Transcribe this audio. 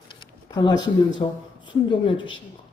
당하시면서 순종해 주신 것.